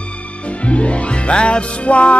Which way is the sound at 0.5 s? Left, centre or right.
Left.